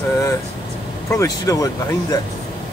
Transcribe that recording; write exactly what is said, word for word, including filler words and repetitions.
Uh, probably should have went behind it.